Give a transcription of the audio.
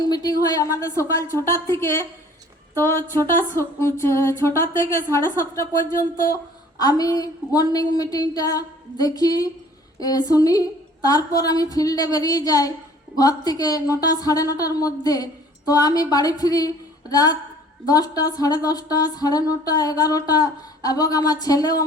Meeting হয় আমাদের সকাল 6টার থেকে, তো 6টা থেকে 7:30 পর্যন্ত আমি মর্নিং মিটিংটা দেখি, শুনি। তারপর আমি ফিল্ডে বেরিয়ে যাই ঘর থেকে 9টা 9:30টার মধ্যে। তো আমি বাড়ি ফিরি রাত 10টা, 10:30, 9:30, 11টা। এবং আমার ছেলেও।